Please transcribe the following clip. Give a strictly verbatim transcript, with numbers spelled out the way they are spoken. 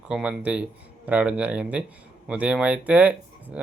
ఎక్కువ మంది రావడం జరిగింది. ఉదయం అయితే.